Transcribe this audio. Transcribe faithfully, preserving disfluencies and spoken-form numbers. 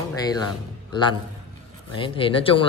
Đây là lành. Đấy, thì nói chung.